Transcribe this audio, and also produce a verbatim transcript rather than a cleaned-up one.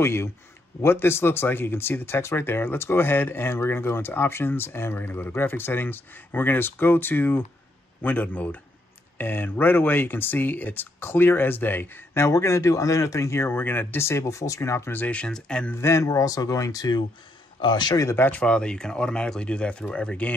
You what this looks like. You can see the text right there. Let's go ahead and we're gonna go into options and we're gonna go to graphic settings and we're gonna just go to windowed mode. And right away you can see it's clear as day. Now we're gonna do another thing here. We're gonna disable full screen optimizations, and then we're also going to uh, show you the batch file that you can automatically do that through every game.